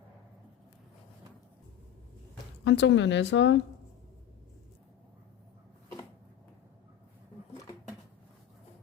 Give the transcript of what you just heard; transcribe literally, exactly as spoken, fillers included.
한쪽 면에서.